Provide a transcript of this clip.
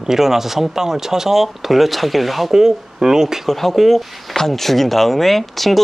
일어나서 선빵을 쳐서 돌려차기를 하고 로우킥을 하고 반 죽인 다음에 친구.